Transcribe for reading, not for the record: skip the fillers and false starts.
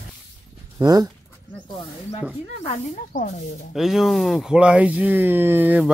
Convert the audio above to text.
ହଁ। ନା କଣ ଏଇ ମାଟି ନା ବାଲି ନା କଣ ଏଗୁଡ଼ା? ଏଇ ଯୋଉ ଖୋଳା ହେଇଛି।